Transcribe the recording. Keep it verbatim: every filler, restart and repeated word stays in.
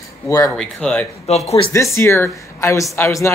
wherever we could. Though, of course, this year I was I was not.